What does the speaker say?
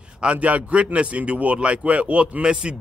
and their greatness in the world, like what Messi